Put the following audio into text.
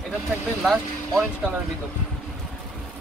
এটা থাকবে last orange কালারের ভিতর।